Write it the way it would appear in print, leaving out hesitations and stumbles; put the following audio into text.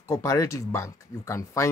Cooperative Bank. You can find